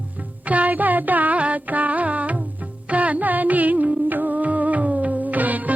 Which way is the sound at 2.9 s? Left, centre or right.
Right.